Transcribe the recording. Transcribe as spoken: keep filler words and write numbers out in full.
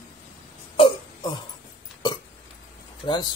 Friends.